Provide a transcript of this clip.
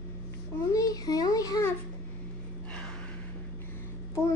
I only have 4.